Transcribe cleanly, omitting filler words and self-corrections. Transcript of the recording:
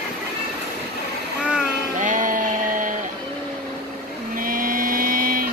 Neng.